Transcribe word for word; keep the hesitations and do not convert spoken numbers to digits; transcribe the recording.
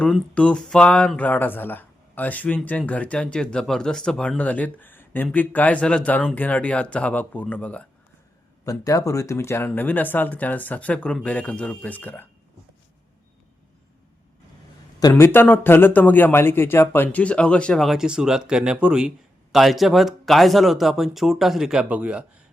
तुफान राडा झाला. अश्विनचे आणि घरच्यांचे जबरदस्त भांडणं झालेत. नेमकी काय झालं जाणून घेण्यासाठी आजचा हा भाग पूर्ण बघा. पण त्यापूर्वी तुम्ही चॅनल नवीन असाल तर चॅनल सबस्क्राईब करून बेल आयकॉन जरूर प्रेस करा. तर मित्रांनो, ठरलं तर मग या मालिकेच्या पंचवीस ऑगस्टच्या भागाची सुरुवात करण्यापूर्वी कालच्या भागात काय झालं होतं आपण छोटासा रिकॅप बघूया.